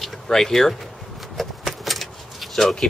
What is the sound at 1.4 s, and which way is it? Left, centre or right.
Keys jangling, centre.